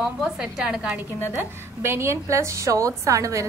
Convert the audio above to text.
Combo set ആണ് കാണിക്കുന്നത്. ബനിയൻ plus shorts ആണ് വരുന്നത്.